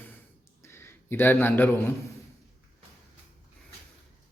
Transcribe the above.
ഇതായിരുന്നു എന്റെ റൂം.